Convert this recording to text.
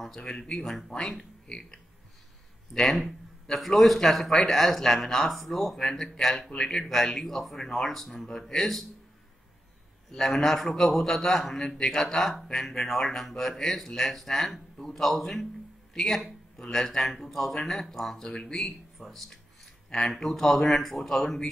Answer will be 1.8. Then the flow is classified as laminar flow when the calculated value of Reynolds number is. Laminar flow कब होता था, हमने देखा था when Reynolds number is less than 2000, ठीक है, तो less than 2000 है तो answer will be first. And 2000 and 4000 beach.